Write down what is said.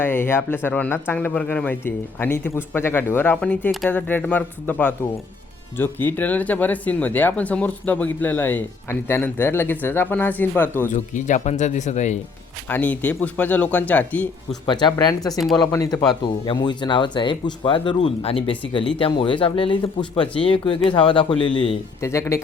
आहे हे आपल्या सर्वांना चांगल्या प्रकारे माहिती आहे. आणि इथे पुष्पाच्या गाडीवर आपण इथे एक त्याचा ट्रेडमार्क सुद्धा पाहतो, जो की ट्रेलरच्या बऱ्याच सीनमध्ये आपण समोर सुद्धा बघितलेला आहे. आणि त्यानंतर लगेचच आपण हा सीन पाहतो, जो की जापानचा दिसत आहे. आणि इथे पुष्पाच्या लोकांच्या हाती पुष्पाच्या ब्रँडचा सिम्बॉल आपण इथे पाहतो. या मूवीचं नावच आहे पुष्पा the rule. आणि बेसिकली त्यामुळेच आपल्याला इथे पुष्पाची एक वेगळीच हवा दाखवलेली आहे. त्याच्याकडे.